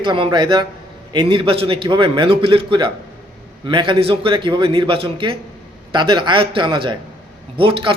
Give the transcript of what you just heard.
দেখলাম আমরা এরা এই নির্বাচনে কিভাবে ম্যানুপুলেট করে, মেকানিজম করে কিভাবে নির্বাচনকে তাদের আয়ত্তে আনা যায়, ভোট।